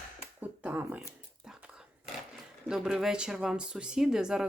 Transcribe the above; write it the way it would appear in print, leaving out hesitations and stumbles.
кутами. Так. Добрий вечір вам, сусіди. Зараз.